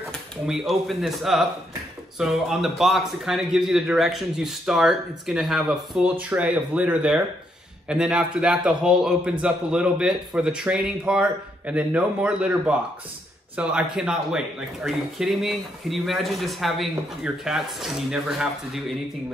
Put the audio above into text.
When we open this up, so on the box, it kind of gives you the directions. You start, it's gonna have a full tray of litter there. And then after that, the hole opens up a little bit for the training part, and then no more litter box. So I cannot wait. Like, are you kidding me? Can you imagine just having your cats and you never have to do anything?